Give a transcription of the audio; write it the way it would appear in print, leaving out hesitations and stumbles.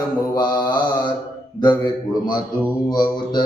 વારંવાર. દવે કુળમાં તું અવતર.